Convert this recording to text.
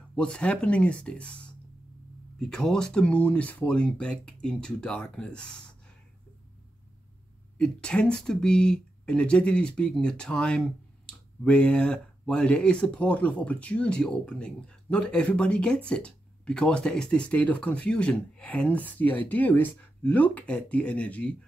What's happening is this. Because the moon is falling back into darkness, it tends to be, energetically speaking, a time where while there is a portal of opportunity opening, not everybody gets it because there is this state of confusion. Hence, the idea is look at the energy.